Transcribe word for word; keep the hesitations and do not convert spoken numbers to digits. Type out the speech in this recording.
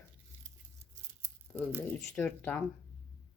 Böyle üç dört dal.